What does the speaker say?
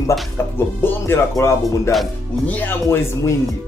Kapigwa bonge la collab humu ndani, unyamwezi mwingi.